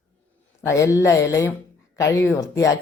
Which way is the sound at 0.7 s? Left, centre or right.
Centre.